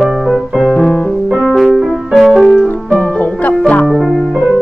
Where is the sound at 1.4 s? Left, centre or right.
Centre.